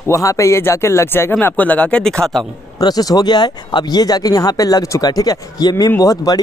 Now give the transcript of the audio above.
वहाँ पे ये जाके लग जाएगा। मैं आपको लगा के दिखाता हूँ। प्रोसेस हो गया है, अब ये जाके यहाँ पे लग चुका है, ठीक है। ये मीम बहुत बड़ी।